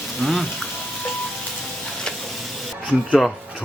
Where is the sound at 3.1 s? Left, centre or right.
Centre.